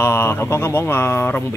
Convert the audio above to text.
Họ có cái món rong.